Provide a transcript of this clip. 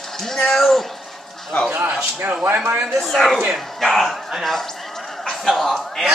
No! Oh gosh, no, why am I on this side again? Ah, I'm out. I fell off. And